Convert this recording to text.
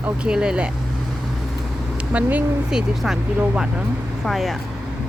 โอเคเลยแหละ มันวิ่ง 43 กิโลวัตต์มั้งไฟอะ